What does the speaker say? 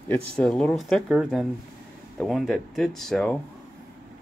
It's a little thicker than the one that did sell.